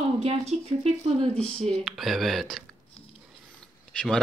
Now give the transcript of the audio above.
Gerçek köpek balığı dişi. Evet. Şimdi.